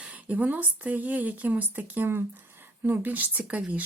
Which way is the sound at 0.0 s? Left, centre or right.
Centre.